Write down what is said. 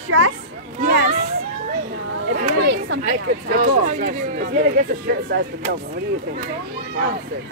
Stress? Yes. I could tell. If you had to guess a shirt size for Kelvin, what do you think? 5 or 6.